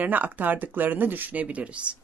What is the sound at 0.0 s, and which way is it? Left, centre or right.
Speech, right.